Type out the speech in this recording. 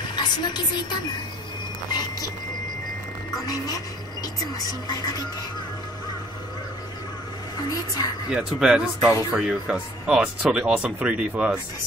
足の傷痛む？平気。ごめんね、いつも心配かけて。お姉ちゃん。 Yeah, too bad it's double for you, cause oh, it's totally awesome 3D for us.